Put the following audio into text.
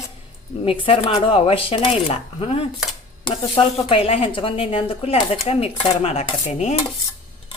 Mixer ಮಾಡೋ ಅವಶ್ಯನೇ ಇಲ್ಲ. ಮತ್ತು ಸ್ವಲ್ಪ ಪೈಲ ಹೆಂಚ್ಕೊಂಡೀನಿ ಅಂದ ಕೂಡಲೇ ಅದಕ್ಕೆ ಮಿಕ್ಸರ್ ಮಾಡಾಕತ್ತೀನಿ.